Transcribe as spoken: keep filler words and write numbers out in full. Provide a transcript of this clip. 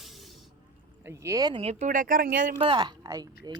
അയ്യേ, നിങ്ങൾ ഇപ്പം ഇവിടെയൊക്കെ ഇറങ്ങി വരുമ്പോഴാ. അയ്യേ.